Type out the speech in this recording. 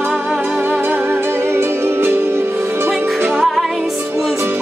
When Christ was